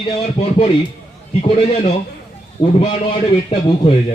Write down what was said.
যাওয়ার পরপরই কি করে যেন উডবার্ন ওয়ার্ডে বেডটা বুক হয়ে যায়।